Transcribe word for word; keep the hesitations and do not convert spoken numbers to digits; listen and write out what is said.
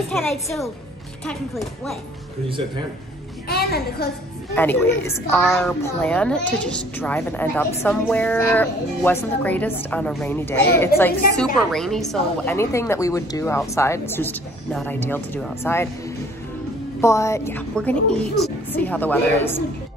Ten, I'd still technically win. Because you said ten. And I'm the closest. Anyways, our plan to just drive and end up somewhere wasn't the greatest on a rainy day. It's like super rainy, so anything that we would do outside, it's just not ideal to do outside. But yeah, we're gonna eat, see how the weather is.